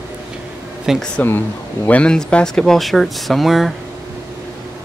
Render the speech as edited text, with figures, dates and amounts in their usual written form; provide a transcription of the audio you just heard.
I think some women's basketball shirts somewhere.